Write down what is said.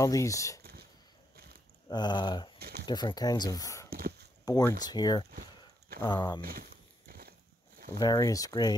All these different kinds of boards here, various grades.